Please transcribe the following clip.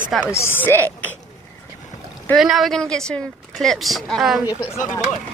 That was sick. But now we're going to get some clips.